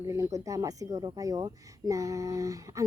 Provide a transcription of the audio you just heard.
Paglilingkod. Tama siguro kayo na ang